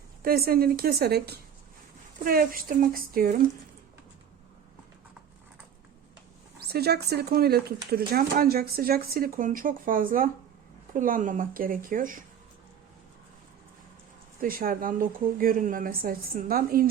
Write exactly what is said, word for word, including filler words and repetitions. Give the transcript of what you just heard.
Desenini keserek buraya yapıştırmak istiyorum. Sıcak silikon ile tutturacağım. Ancak sıcak silikonu çok fazla kullanmamak gerekiyor. Dışarıdan doku görünmemesi açısından ince.